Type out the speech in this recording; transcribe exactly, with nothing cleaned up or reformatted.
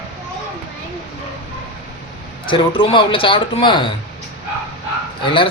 சரி, விட்டுருவோமா? உள்ள சாப்பிடட்டுமா எல்லாரும்?